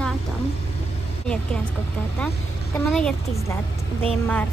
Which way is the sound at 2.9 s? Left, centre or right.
Centre.